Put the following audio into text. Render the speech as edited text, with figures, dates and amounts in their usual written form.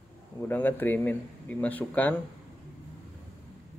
Menggunakan trimin dimasukkan.